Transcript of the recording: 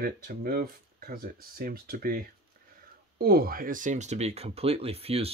It to move because it seems to be, oh, it seems to be completely fused.